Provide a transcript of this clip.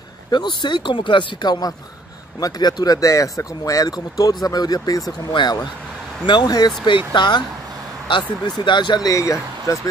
Eu não sei como classificar uma criatura dessa como ela e como todos, a maioria pensa como ela. Não respeitar a simplicidade alheia das pessoas.